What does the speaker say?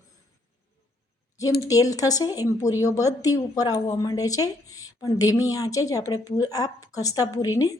જેમ તેલ થશે એમ પૂરીઓ બધી ઉપર આવવા માંડે છે, પણ ધીમી આંચે જ આપણે આ ખસ્તા પૂરીને.